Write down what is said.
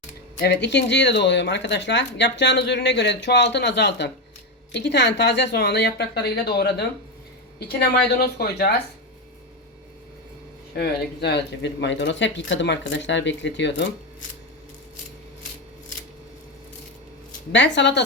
Evet, ikinciyi de doğruyorum arkadaşlar. Yapacağınız ürüne göre çoğaltın, azaltın. İki tane taze soğanı yapraklarıyla doğradım. İçine maydanoz koyacağız. Şöyle güzelce bir maydanoz. Hep yıkadım arkadaşlar, bekletiyordum. Ben salata